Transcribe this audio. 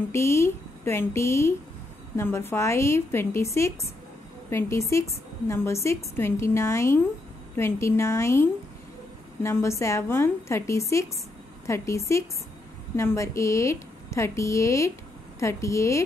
20, 20. Number 5, 26, 26. Number 6, 29, 29. Number 7, 36, 36. Number 8, 38, 38.